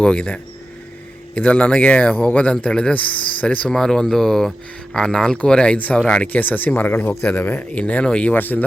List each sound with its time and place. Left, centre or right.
0.0 s speech: centre
1.4 s speech: left
3.8 s speech: centre
6.2 s speech: left